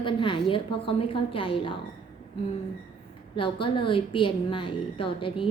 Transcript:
ปัญหาเยอะเพราะเขาไม่เข้าใจเรา เราก็เลยเปลี่ยนใหม่ต่อจากนี้